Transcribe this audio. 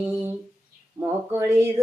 मोकळी.